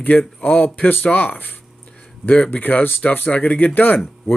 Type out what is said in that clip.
Get all pissed off there because stuff's not going to get done.